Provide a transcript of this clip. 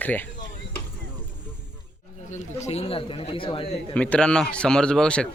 मित्रांनो, समोरच बघू शकता.